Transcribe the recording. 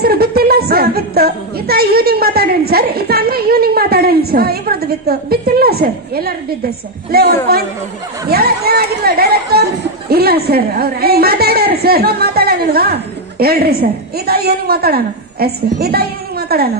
Sir ಬಿತ್ತಿಲ್ಲ sir. ಬಿತ್ತು. ಈತ evening ಮಾತಾಡೋಣ ಸರ್, ಈತ ಅನ್ನ ಈವ್ನಿಂಗ್ ಮಾತಾಡೋಣ ಸರ್. ಇಬ್ರದ್ದು ಬಿತ್ತು. ಬಿತ್ತಿಲ್ಲ ಸರ್, ಎಲ್ಲರೂ ಬಿದ್ದೆ ಸರ್. ಲೇ, ಒಂದ್ ಪಾಯಿಂಟ್ ಹೇಳಕ್ ಏನಾಗಿಲ್ಲ ಡೈರೆಕ್ಟ್. ಇಲ್ಲ ಸರ್, ಅವ್ರ ಮಾತಾಡ್ಯಾರ ಸರ್. ಇನ್ನೊಂದ್ ಮಾತಾಡ ನಿನ್ಗ. ಹೇಳ್ರಿ ಸರ್. ಈ ತಾಯಿ ಈವ್ನಿಂಗ್ ಮಾತಾಡೋಣ. Yes sir. ಈ ತಾಯಿ ಈವ್ನಿಂಗ್ ಮಾತಾಡೋಣ.